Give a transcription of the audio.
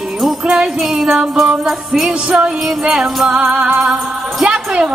Україна, бо в нас іншої нема. Дякуємо!